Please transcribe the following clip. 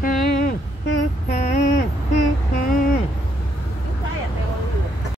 Be quiet, I want to.